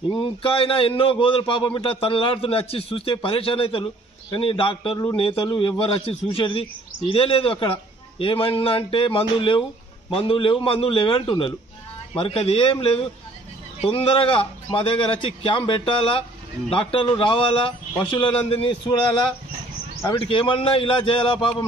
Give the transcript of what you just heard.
ఇంకా అయినా ఎన్నో గోదలు పాపం ఇట్లా తనలాడుతున్న వచ్చి చూస్తే పరేషాన్ అవుతారు. కానీ డాక్టర్లు నేతలు ఎవరు వచ్చి చూసేది ఇదే లేదు. అక్కడ ఏమన్నా అంటే మందులు లేవు, మందులు లేవు, మందులు లేవు అంటున్నారు. మరి అది ఏం లేదు. తొందరగా మా దగ్గర వచ్చి క్యాంప్ పెట్టాలా, డాక్టర్లు రావాలా, పశువులనందరినీ చూడాలా, వాటికి ఏమన్నా ఇలా చేయాలా పాపం.